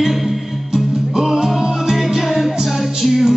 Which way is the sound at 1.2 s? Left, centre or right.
Centre.